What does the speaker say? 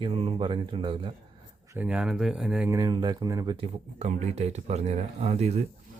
എന്നൊന്നും പറഞ്ഞിട്ടുണ്ടാവില്ല. പക്ഷേ ഞാനത് അതിനെ എങ്ങനെ ഉണ്ടാക്കുന്നതിനെ പറ്റി കംപ്ലീറ്റ് ആയിട്ട് പറഞ്ഞുതരാം. ആദ്യം ഇത്